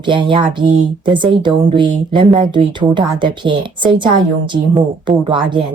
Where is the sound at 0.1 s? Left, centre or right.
Centre.